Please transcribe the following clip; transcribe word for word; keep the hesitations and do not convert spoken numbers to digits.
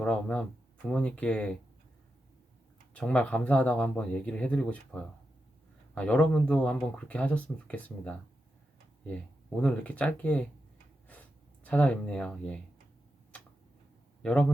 돌아오면 부모님께 정말 감사하다고 한번 얘기를 해드리고 싶어요. 아, 여러분도 한번 그렇게 하셨으면 좋겠습니다. 예, 오늘 이렇게 짧게 찾아뵙네요. 예. 여러분.